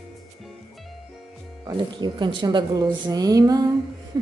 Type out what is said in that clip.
Olha aqui o cantinho da guloseima.